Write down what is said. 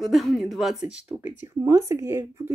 Куда мне 20 штук этих масок, я их буду